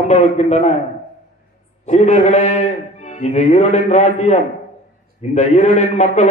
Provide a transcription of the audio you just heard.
சம்பவிக்கின்றன. சீடர்களே, இது இருளின் ராஜ்யம். இந்த இருளின் மக்கள்.